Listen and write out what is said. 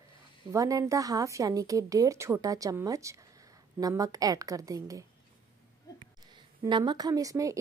1.5 यानी कि 1.5 छोटा चम्मच नमक ऐड कर देंगे। नमक हम इसमें।